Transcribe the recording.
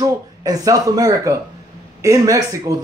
And South America, in Mexico.